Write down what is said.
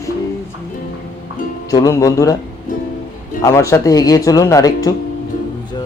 চলুন বন্ধুরা, আমার সাথে এগিয়ে চলুন আরেকটু।